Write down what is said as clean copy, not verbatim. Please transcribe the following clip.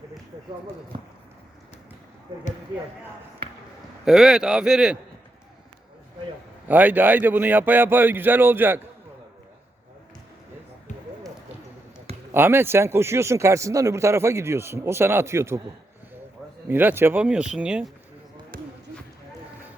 Beşiktaş'ı almaz o zaman. Evet, aferin. Haydi haydi, bunu yapa yapa güzel olacak. Ahmet, sen koşuyorsun karşısından öbür tarafa gidiyorsun. O sana atıyor topu. Miraç yapamıyorsun, niye?